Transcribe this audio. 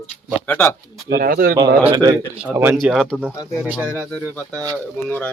കേട്ടോ. വഞ്ചി അകത്തുനിന്ന്. അത് കയറിയിട്ട് അതിനകത്തൊരു 100-300.